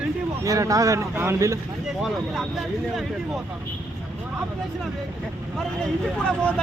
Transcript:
మీరు ఆగండి, అవును బిల్లు. మరి ఇంటికి కూడా.